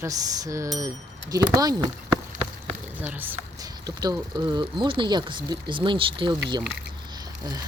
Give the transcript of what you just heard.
Зараз дерибаню. Зараз. Тобто можна як зменшити об'єм?